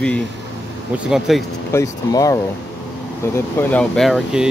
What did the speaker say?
Which is going to take place tomorrow. So they're putting out barricades.